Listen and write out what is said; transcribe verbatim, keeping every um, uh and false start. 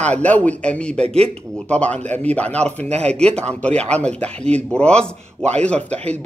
لو الاميبا جت، وطبعا الاميبا هنعرف انها جت عن طريق عمل تحليل براز، وهيظهر في تحليل.